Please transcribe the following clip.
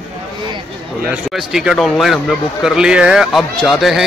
तो let's ticket online हमने book कर लिए है, अब जाते हैं।